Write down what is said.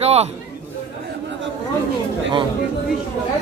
Oh.